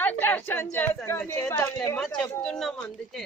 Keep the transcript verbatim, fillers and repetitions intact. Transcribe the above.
Operation చేసుకొని చేద్దాంలేమ్మా, చెప్తున్నాం అందుకే.